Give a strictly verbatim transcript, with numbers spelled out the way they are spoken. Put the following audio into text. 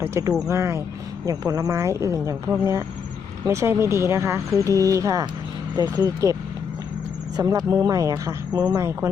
เราจะดูง่าย อย่างผลไม้อื่นอย่างพวกเนี้ย ไม่ใช่ไม่ดีนะคะ คือดีค่ะ แต่คือเก็บ สำหรับมือใหม่อะค่ะ มือใหม่ควร